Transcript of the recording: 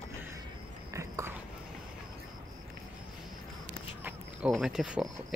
Ecco. Oh, mette a fuoco.